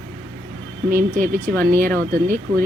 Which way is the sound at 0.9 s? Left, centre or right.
Right.